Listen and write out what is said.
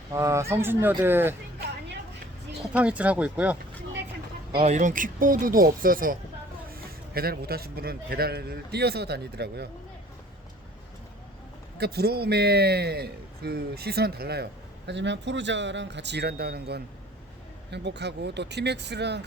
아, 성신여대 쿠팡이츠를 하고 있고요. 아, 이런 퀵보드도 없어서 배달 못 하신 분은 배달을 뛰어서 다니더라고요. 그러니까 부러움의 그 시선은 달라요. 하지만 포르자랑 같이 일한다는 건 행복하고 또 티맥스랑.